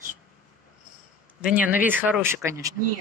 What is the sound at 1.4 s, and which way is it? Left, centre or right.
Speech, centre.